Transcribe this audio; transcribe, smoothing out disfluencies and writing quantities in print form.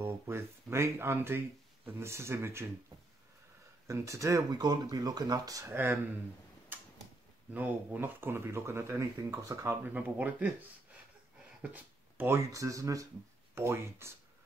With me, Andy, and this is Imogen. And today we're going to be looking at, no, we're not going to be looking at anything because I can't remember what it is. It's Boyd's, isn't it? Boyd's.